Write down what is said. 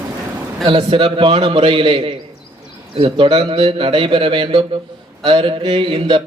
நல்ல சிறப்பான முறையிலே இது தொடர்ந்து நடைபெற வேண்டும். அதற்கு இந்த